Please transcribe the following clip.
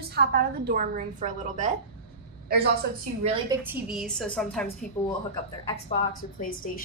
Just hop out of the dorm room for a little bit. There's also two really big TVs, so sometimes people will hook up their Xbox or PlayStation.